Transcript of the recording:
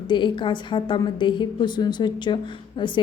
एकाच हातामध्ये हे पुसून स्वच्छ असे.